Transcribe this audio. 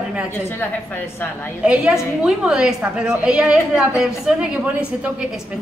Primera chef. Yo soy la jefa de sala. Ella es muy modesta, pero ella es la persona que pone ese toque especial.